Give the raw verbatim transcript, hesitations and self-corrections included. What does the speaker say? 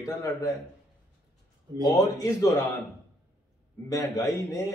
बेटा लड़ रहा है और इस दौरान महंगाई ने।